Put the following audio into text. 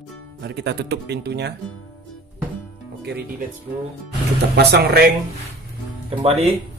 Mari kita tutup pintunya. Oke, ready, let's go. Kita pasang ring kembali.